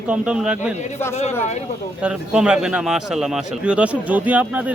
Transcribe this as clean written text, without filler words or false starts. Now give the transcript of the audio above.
কম Tom রাখবেন? তার কম রাখবেন না? মাশাআল্লাহ মাশাআল্লাহ। প্রিয় দর্শক, যদি আপনাদের